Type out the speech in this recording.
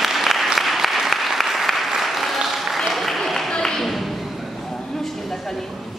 Călin. Nu știm de Călin.